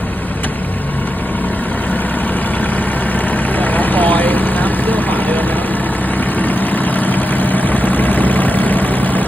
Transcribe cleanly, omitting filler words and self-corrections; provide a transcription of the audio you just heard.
ปล่อยน้ำเครื่องฝาเดิมนะครับ